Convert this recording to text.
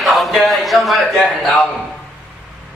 Toàn chê chứ không phải là chê thằng Toàn.